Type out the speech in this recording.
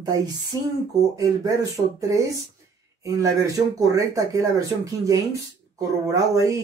45, el verso 3, en la versión correcta, que es la versión King James, corroborado ahí.